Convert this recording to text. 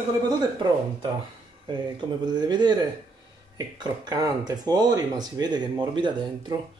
Con le patate è pronta, come potete vedere è croccante fuori, ma si vede che è morbida dentro.